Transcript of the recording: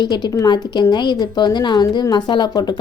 கட்டிட்டு மாற்றிக்கோங்க. இது இப்போ வந்து நான் வந்து மசாலா போட்டுக்கலாம்.